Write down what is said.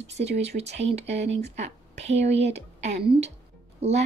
Subsidiary's retained earnings at period end less.